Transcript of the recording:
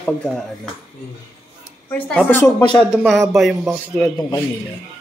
Pagka ano. First time Tapos huwag masyado mahaba yung bangs tulad nung kanina.